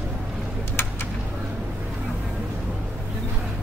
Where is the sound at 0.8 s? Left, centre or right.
Left.